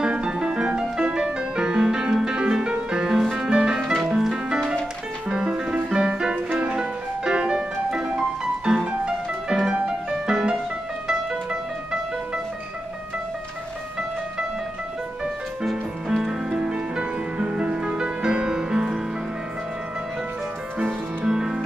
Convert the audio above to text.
(no speech)